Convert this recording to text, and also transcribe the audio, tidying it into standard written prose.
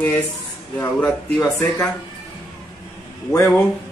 Es levadura activa seca, huevo.